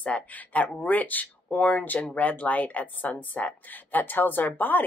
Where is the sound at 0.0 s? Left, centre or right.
Left.